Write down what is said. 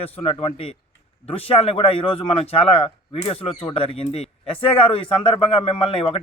చేస్తున్నటువంటి దృశ్యాలను కూడా ఈరోజు మనం చాలా వీడియోస్లో చూడడం జరిగింది. ఎస్ఏ గారు, ఈ సందర్భంగా మిమ్మల్ని ఒకటి.